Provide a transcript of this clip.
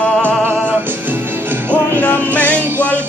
Pónganme en cualquier